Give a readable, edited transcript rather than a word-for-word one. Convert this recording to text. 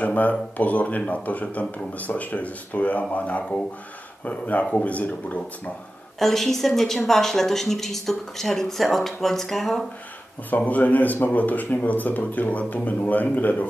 Můžeme upozornit na to, že ten průmysl ještě existuje a má nějakou vizi do budoucna. Liší se v něčem váš letošní přístup k přehlídce od loňského? No samozřejmě jsme v letošním roce proti letu minulém, kde